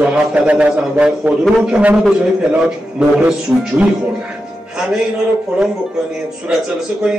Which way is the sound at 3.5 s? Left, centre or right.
Centre.